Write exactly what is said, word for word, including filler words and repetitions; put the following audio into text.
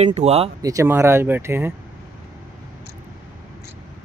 हुआ। नीचे महाराज बैठे हैं।